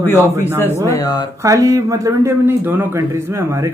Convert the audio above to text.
भी ऑफिसर्स ने यार, खाली मतलब इंडिया में नहीं, दोनों कंट्रीज में, हमारे।